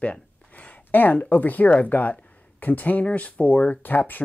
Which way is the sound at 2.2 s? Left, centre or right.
Left.